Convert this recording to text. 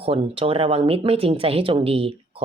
คนจงระวังมิตรไม่จริงใจให้จงดี